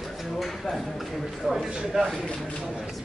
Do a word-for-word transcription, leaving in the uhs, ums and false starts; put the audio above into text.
And welcome back.